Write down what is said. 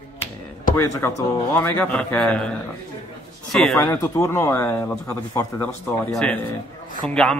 Poi ho giocato Omega perché se lo fai nel tuo turno è la giocata più forte della storia. Sì. Con Gamma.